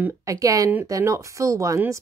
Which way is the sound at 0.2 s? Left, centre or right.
Right.